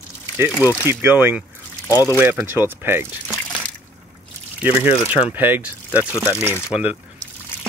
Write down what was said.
It will keep going all the way up until it's pegged. You ever hear the term pegged? That's what that means. When the